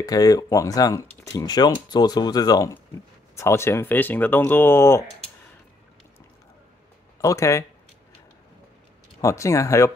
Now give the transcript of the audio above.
可以往上挺胸，做出这种朝前飞行的动作。OK，哦，竟然还有。